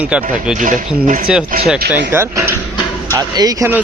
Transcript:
Anchor থাকে, ওই যে দেখেন নিচে হচ্ছে একটা অ্যাঙ্কার, আর এইখানে।